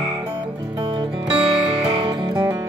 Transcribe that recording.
(no speech)